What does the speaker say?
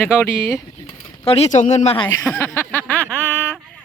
เกาหลี เกาหลีส่งเงินมาให้